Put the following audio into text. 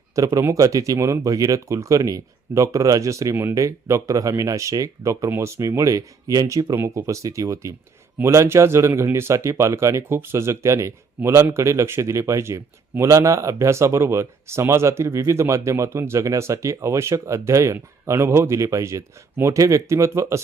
तर प्रमुख अतिथी म्हणून Bhagirath Kulkarni, doctor Rajshri Munde, doctor Hamina Shaikh, doctor Mosmi मुळे यांची प्रमुख उपस्थिती होती. मुलांच्या जडणघडणीसाठी पालकांनी खूप सजगतेने मुलांकडे लक्ष दिले पाहिजे. मुलांना अभ्यासाबरोबर समाजातील विविध माध्यमातून जगण्यासाठी आवश्यक अध्ययन, अनुभव दिले पाहिजेत. मोठे व्यक्तिमत्व.